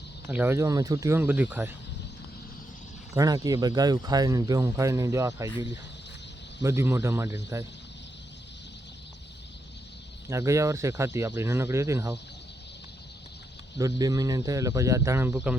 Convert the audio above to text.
એટલે હવે જો અમે છૂટી હોય ને બધી ખાય. ઘણા કહીએ ભાઈ ગાયું ખાય ને ભેહું ખાય નહીં, જો આ ખાઈ જોઈ લ્યો, બધી મોઢા માંડીને ખાય. આ ગયા વર્ષે ખાતી, આપણી નાનકડી હતી ને હાવ 1.5-2 મહિના થઈ, એટલે પછી આ ધાણા ભૂકામાં.